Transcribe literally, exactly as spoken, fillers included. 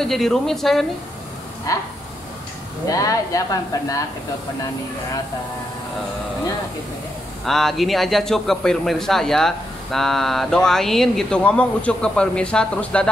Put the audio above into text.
Jadi rumit saya nih. Hah? Ya, jangan pernah kita pernah nih rasa. Uh. Gitu ya. Ah, gini aja Cup ke pemirsa ya. Nah, doain gitu, ngomong Ucup ke pemirsa terus dadah.